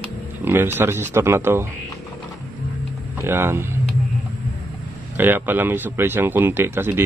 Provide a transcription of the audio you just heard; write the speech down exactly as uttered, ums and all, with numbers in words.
May sa resistor na to. Ayan. Kaya pala may supply siyang kunti kasi dito.